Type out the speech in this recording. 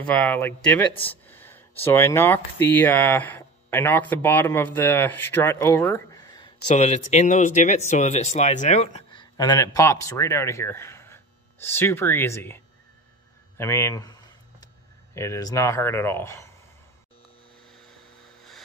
Like divots. So I knock the bottom of the strut over so that it's in those divots so that it slides out, and then it pops right out of here. Super easy. I mean, it is not hard at all.